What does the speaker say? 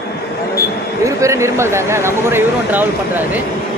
இவர் பேர் நிர்மல் தாங்க. நம்ம கூட இவரும் ட்ராவல் பண்ணுறாரு.